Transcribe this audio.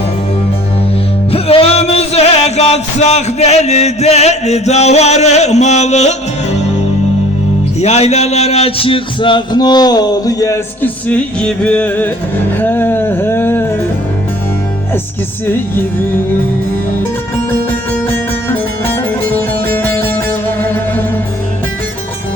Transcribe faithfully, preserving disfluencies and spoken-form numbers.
Önümüze katsak deli deli davarı malı. Yaylalara çıksak ne olur eskisi gibi. He he, eskisi gibi.